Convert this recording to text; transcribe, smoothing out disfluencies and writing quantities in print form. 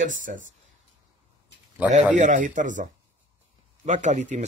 ال 16. هذه راهي طرزه، la qualité.